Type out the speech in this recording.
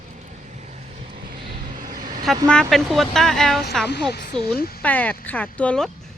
ถัดมาเป็นคูโบต้า L 3608ค่ะ ตัวรถ